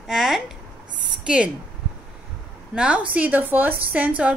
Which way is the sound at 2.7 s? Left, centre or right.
Centre.